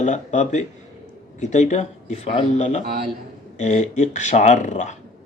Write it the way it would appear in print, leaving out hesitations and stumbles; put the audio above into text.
বাবে কিতা এটা? ইফআল্লালা ইকশাররা।